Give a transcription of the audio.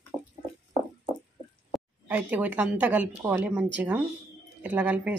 అయితే ఇట్లా అంతా కలుపుకోవాలి మంచిగా. ఇట్లా కలిపేసి.